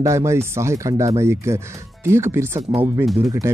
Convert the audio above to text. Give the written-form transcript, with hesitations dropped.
කණ්ඩායමයි සහාය කණ්ඩායමයි එක්ක 30ක පිරිසක් මව්බිමෙන් දුරකට.